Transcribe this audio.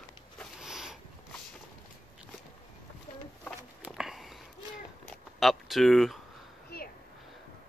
Up to here.